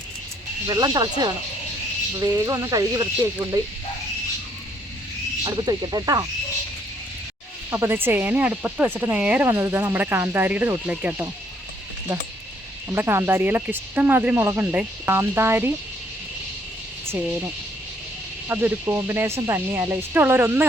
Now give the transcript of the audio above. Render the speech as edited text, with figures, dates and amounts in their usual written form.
വെള്ളം തിളച്ച് കാണും. വേഗം ഒന്ന് കഴുകി വൃത്തിയാക്കിക്കൊണ്ട് അടുപ്പത്ത് വയ്ക്കട്ടെ കേട്ടോ. അപ്പോൾ ഇത് ചേന അടുപ്പത്ത് വെച്ചിട്ട് നേരെ വന്നത് ഇതാ നമ്മുടെ കാന്താരിയുടെ ചോട്ടിലേക്ക് കേട്ടോ. ഇതാ നമ്മുടെ കാന്താരിയിലൊക്കെ ഇഷ്ടംമാതിരി മുളകുണ്ട്. കാന്താരി ചേന അതൊരു കോമ്പിനേഷൻ തന്നെയല്ല. ഇഷ്ടമുള്ളവരൊന്ന്.